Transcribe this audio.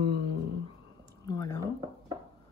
Voilà.